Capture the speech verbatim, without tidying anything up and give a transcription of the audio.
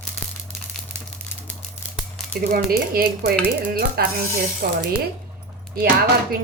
ఇదిగోండి ఏగిపోయేవి, ఇందులో టర్నింగ్ చేసుకోవాలి. ఈ ఆవాల పిండి.